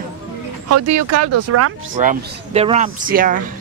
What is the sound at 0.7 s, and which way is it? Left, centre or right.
Speech, right.